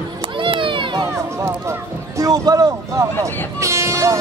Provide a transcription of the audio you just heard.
Théo, ballon, Barba.